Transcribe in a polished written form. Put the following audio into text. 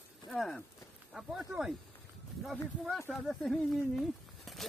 É. Após, nós vimos conversar desses menininhos.